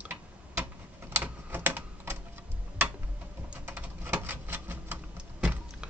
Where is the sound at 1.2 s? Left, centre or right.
Right.